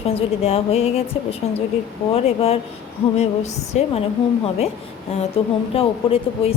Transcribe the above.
পুষ্পাঞ্জলি দেওয়া হয়ে গেছে। পুষ্পাঞ্জলির পর এবার হোমে বসছে, মানে হোম হবে। তো হোমটা ওপরে তো।